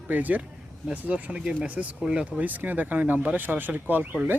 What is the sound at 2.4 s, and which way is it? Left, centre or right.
Speech, right.